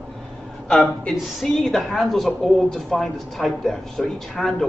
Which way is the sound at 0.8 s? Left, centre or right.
Centre.